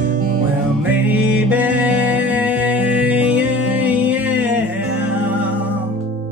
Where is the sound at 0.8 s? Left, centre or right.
Centre.